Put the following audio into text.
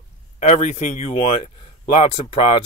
Everything you want. Lots of projects.